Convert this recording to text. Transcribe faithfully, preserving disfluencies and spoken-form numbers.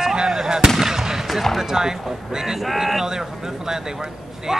Canada had that existed at the time. They didn't, even though they were from Newfoundland, they weren't Canadian.